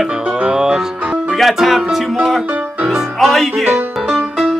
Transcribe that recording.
We got time for two more. This is all you get.